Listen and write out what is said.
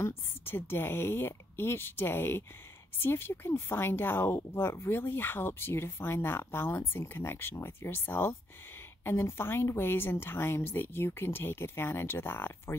Today, each day, see if you can find out what really helps you to find that balance and connection with yourself, and then find ways and times that you can take advantage of that for